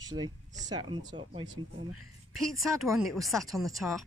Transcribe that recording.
Actually sat on the top waiting for me. Pete's had one that was sat on the top.